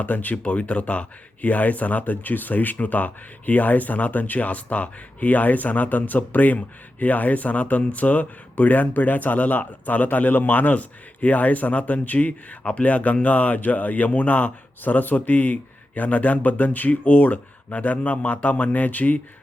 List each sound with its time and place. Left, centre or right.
0.0 s speech: left